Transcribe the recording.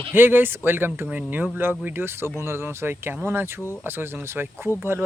Hey guys, welcome to my new blog videos. তো বন্ধুরা, তোমরা সবাই কেমন আছো? আশা করছি তোমরা সবাই খুব ভালো।